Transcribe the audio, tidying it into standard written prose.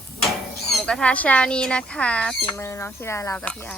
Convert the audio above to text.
หมูกระทะเช้านี้นะคะฝีมือน้องธิดาเรากับพี่ไอ